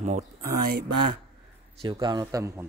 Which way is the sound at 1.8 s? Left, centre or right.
Right.